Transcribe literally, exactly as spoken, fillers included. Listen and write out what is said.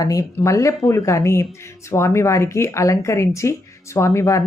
కానీ మల్లెపూలు కానీ స్వామివారికి అలంకరించి స్వామివారిని.